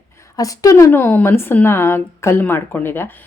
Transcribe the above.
ಅಷ್ಟು ನಾನು ಮನಸ್ಸನ್ನು ಕಲ್ಲು ಮಾಡ್ಕೊಂಡಿದ್ದೆ.